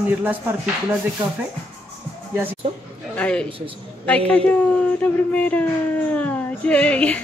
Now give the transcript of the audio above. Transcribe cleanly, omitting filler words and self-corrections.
Unir las partículas de café y así. Ay, entonces, ay, cayó la primera. Yay.